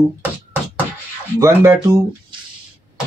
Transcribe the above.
1/2।